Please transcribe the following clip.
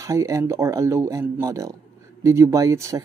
High-end or a low-end model? Did you buy it second?